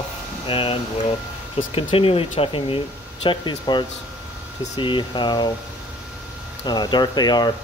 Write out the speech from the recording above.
And we'll just continually check these parts to see how dark they are.